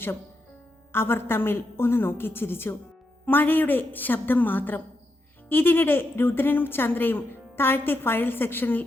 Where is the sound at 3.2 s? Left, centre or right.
Left.